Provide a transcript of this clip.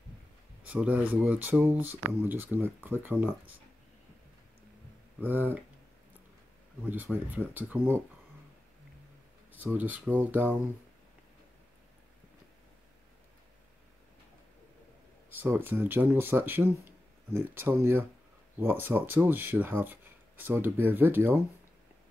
So there's the word tools, and we're just going to click on that there, and we're just waiting for it to come up. So just scroll down. So it's in a general section, and it's telling you what sort of tools you should have. So there'll be a video.